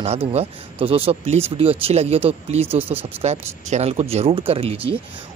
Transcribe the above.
बना दूंगा। तो दोस्तों प्लीज़ वीडियो अच्छी लगी हो तो प्लीज़ दोस्तों सब्सक्राइब चैनल को ज़रूर कर लीजिए।